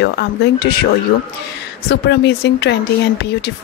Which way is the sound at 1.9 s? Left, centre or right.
Left.